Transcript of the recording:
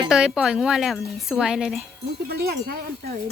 เตยปล่อยงัวแล้วนี่สวยเลยเด้ มึงจะไปเลี้ยงใช้อันเตย